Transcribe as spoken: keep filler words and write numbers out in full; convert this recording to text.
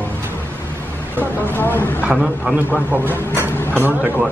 다 넣, 다 넣을 거야, 한꺼번에? 다 넣어도 될 것 같아.